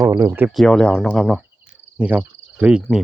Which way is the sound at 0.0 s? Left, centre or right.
Centre.